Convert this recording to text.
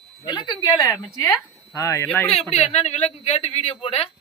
விளக்கம் கேளு மச்சி. என்ன எப்படி எப்படி என்னன்னு விளக்கம் கேட்டு வீடியோ போடு.